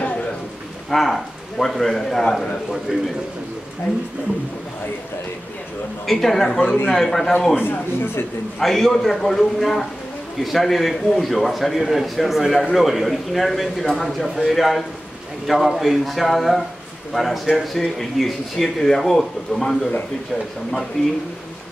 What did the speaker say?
Ah, 4 de la tarde, 4:30. Ahí estaré. Esta es la columna de Patagonia. Hay otra columna que sale de Cuyo, va a salir del Cerro de la Gloria. Originalmente la marcha federal estaba pensada para hacerse el 17 de agosto, tomando la fecha de San Martín.